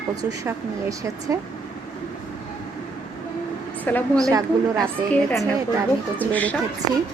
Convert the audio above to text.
কচুর শাক নিয়ে এসেছে। শাকগুলো রাতে এনেছে, এটা আমি খুলে রেখেছি।